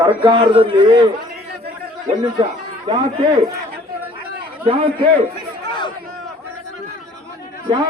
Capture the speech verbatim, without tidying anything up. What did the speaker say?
ಸರ್ಕಾರದಲ್ಲಿ ಒಂದ್ ನಿಮಿಷ, ಶಾಂತಿ, ಶಾಂತಿ, ಶಾಂತಿ.